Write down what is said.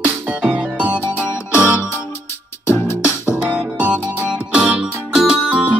(no speech)